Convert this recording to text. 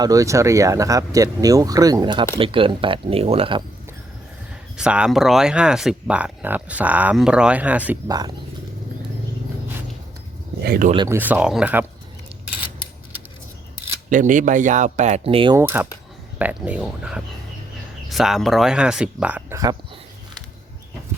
โดยเฉลี่ยนะครับ7นิ้วครึ่งนะครับ ไม่เกิน 8 นิ้วนะครับ350 บาทนะครับ350 บาท ให้ดูเล่มที่2นะครับ เล่มนี้ใบยาว 8 นิ้วครับ 8 นิ้วนะครับ350 บาทนะครับ